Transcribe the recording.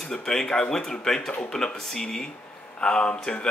To the bank. I went to the bank to open up a CD to invest.